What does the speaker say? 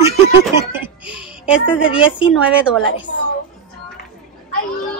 Este es de 19 dólares.